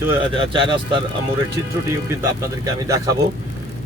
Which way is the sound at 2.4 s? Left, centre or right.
Centre.